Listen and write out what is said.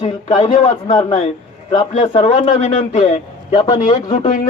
कायदे वाचणार नाहीत. तर आपल्या सर्वांना विनंती आहे की आपण एकजुटीने.